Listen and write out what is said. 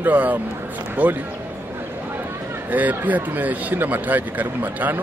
Wa futboli pia tumeshinda mataji karibu matano.